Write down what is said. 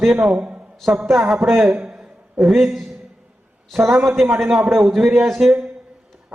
સુધીનો સપ્તાહ આપણે વીજ સલામતી માટેનો આપણે ઉજવી રહ્યા છીએ.